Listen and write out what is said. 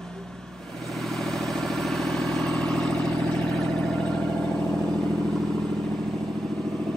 (no speech)